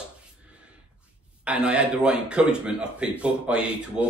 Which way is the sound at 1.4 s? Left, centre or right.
Centre.